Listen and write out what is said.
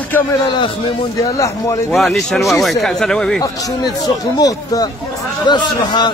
الكاميرا لا خميمون ديال لحم والدين. ونيشان وي. اقشوني السوق المغطى بس.